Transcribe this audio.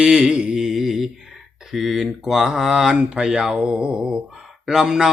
คืนกวานพะเยา ลำเนา